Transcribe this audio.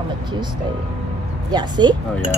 On a Tuesday. Yeah, see? Oh yeah.